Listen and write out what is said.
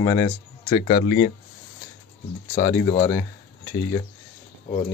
मैंने से कर ली हैं सारी दीवारें, ठीक है। और।